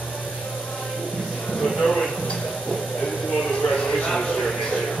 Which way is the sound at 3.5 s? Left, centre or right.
Left.